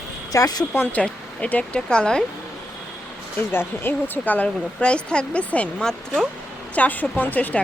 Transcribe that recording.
450। এটা একটা কালার, এই দেখেন, এই হচ্ছে কালারগুলো। প্রাইস থাকবে সেম, মাত্র 450 টাকা।